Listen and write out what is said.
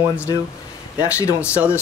Ones do. They actually don't sell this.